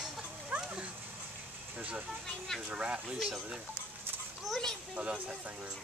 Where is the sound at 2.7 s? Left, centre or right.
Right.